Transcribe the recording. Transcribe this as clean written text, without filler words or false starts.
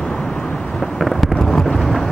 (no speech)